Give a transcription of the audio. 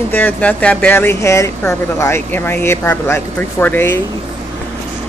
There's nothing. I barely had it probably like in my head probably like 3-4 days.